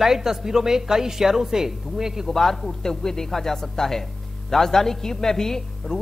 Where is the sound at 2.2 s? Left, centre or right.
Centre.